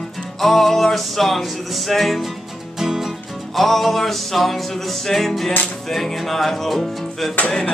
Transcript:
All our songs are the same. All our songs are the same damn thing, and I hope that they